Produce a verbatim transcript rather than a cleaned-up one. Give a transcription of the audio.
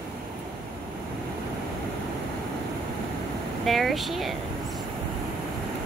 There she is.